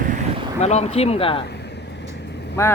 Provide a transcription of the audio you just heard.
มาลองชิมกะ มา